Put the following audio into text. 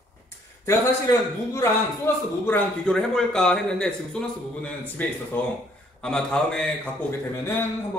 제가 사실은 무브랑 소너스 무브랑 비교를 해볼까 했는데 지금 소너스 무브는 집에 있어서 아마 다음에 갖고 오게 되면은 한번.